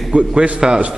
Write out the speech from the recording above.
Questa